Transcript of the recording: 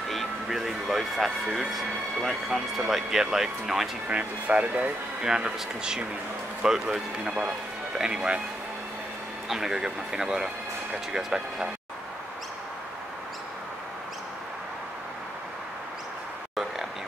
Eat really low-fat foods, but when it comes to get 90 grams of fat a day, you end up just consuming boatloads of peanut butter. But anyway, I'm going to go get my peanut butter. I'll catch you guys back at the house. Workout meal.